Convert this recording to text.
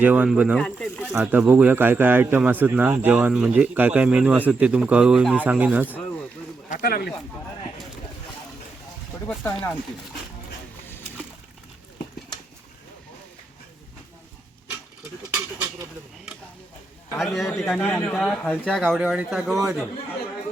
जेवण बनव. आता बघूया काय काय आयटम असत ना जेवण, म्हणजे काय काय मेनू असत ते तुमका हळूहळू मी सांगेनच. आता लागली. कढीपत्ता आहे ना आणखी. आज या ठिकाणी आमच्या खालच्या गावडेवाडीचा गवळ.